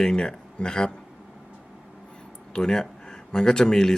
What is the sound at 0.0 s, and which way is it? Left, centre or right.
Speech, centre.